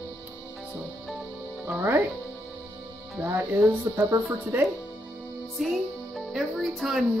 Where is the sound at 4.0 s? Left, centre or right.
Right.